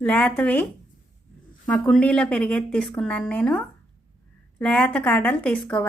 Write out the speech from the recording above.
లేతవి మా కుండీలో పెరిగేది తీసుకున్నాను నేను. లేత కాడలు తీసుకోవాలి.